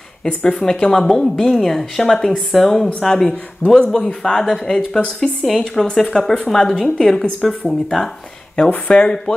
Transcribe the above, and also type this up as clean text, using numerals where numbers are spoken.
Esse perfume aqui é uma bombinha, chama atenção, sabe? Duas borrifadas é o suficiente para você ficar perfumado o dia inteiro com esse perfume, tá? É o Fairy.